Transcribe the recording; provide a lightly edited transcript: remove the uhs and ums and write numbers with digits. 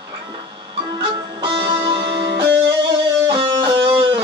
(no speech)